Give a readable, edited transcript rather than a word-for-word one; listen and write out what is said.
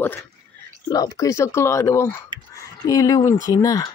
Вот, лапкой закладывал. И Леонтий, на.